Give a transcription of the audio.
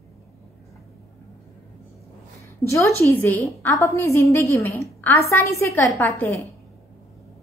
जो चीज़ें आप अपनी ज़िंदगी में आसानी से कर पाते हैं।